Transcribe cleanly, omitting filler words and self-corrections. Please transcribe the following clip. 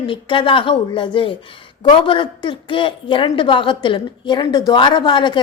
மிக்கதாக உள்ளது. கோபுரத்திற்கு இரண்டு பாகத்திலும் இரண்டு துவாரபாலகர்.